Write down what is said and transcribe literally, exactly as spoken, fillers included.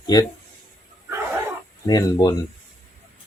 เจ็ด เน้นบน